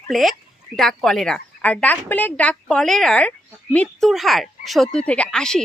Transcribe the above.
Plague, ডাক cholera. আর ডাক plague, ডাক কলেরার মৃত্যুর হার 70 থেকে 80।